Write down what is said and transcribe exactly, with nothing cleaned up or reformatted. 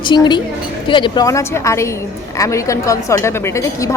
চিংড়ি, ঠিক আছে, প্রন আছে, আর এই American corn salt pepper. এটা যে কী।